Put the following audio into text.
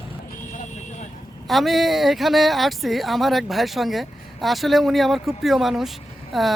আমি এখানে আসছি আমার এক ভাইয়ের সঙ্গে। আসলে উনি আমার খুব প্রিয় মানুষ।